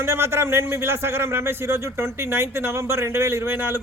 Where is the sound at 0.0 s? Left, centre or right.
Right.